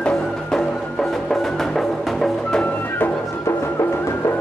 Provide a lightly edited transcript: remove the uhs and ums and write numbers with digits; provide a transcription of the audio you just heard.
(no speech)